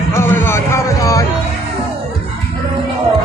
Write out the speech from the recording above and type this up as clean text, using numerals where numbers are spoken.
เข้าไปก่อน เข้าไปก่อน